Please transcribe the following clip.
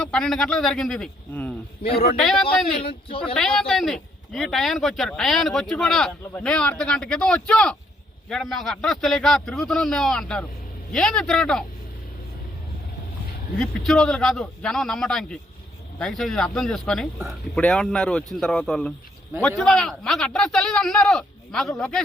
12 గంటలకు జరిగింది ఇది. ఇప్పుడు టైం ఎంత అయింది? ఇప్పుడు టైం ఎంత అయింది? ఈ టయానికి వచ్చారు. టయానికి వచ్చి కూడా మేము అర్ధ గంట క్రితం వచ్చాం, ఇక్కడ మేము అడ్రస్ తెలియక తిరుగుతున్నాం మేము అంటున్నారు. ఏంది తిరగటం? ఇది పిచ్చి రోజులు కాదు జనం నమ్మటానికి. దయచేసి అర్థం చేసుకొని. ఇప్పుడు ఏమంటున్నారు వచ్చిన తర్వాత వాళ్ళు? వచ్చి మాకు అడ్రస్ తెలియదు అంటున్నారు. మాకు లొకేషన్.